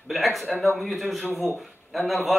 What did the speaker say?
بالعكس انه ملي تنشوفوا ان الفار.